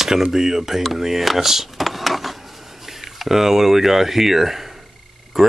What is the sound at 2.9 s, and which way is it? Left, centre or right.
Speech, centre.